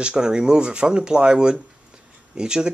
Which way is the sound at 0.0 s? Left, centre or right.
Centre.